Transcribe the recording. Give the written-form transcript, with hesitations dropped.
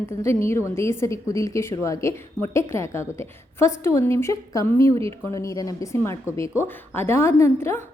ಅಂತಂದರೆ ನೀರು ಒಂದೇ ಸರಿ ಕುದಿಲಿಕ್ಕೆ ಶುರುವಾಗಿ ಮೊಟ್ಟೆ ಕ್ರ್ಯಾಕ್ ಆಗುತ್ತೆ. ಫಸ್ಟ್ ಒಂದು ನಿಮಿಷ ಕಮ್ಮಿ ಉರಿ ಇಟ್ಕೊಂಡು ನೀರನ್ನು ಬಿಸಿ ಮಾಡ್ಕೋಬೇಕು. ಅದಾದ ನಂತರ.